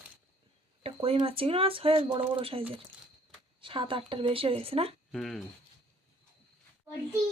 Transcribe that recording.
একটা কই মাছ, চিংড়ি মাছ হয়ে বড় বড় সাইজের, 7-8টার বেশি হয়ে গেছে না? হুম।